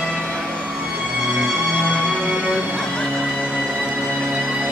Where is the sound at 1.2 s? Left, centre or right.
Centre.